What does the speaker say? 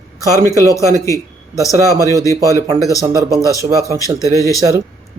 కార్మిక లోకానికి దసరా మరియు దీపావళి పండుగ సందర్భంగా శుభాకాంక్షలు తెలియజేశారు.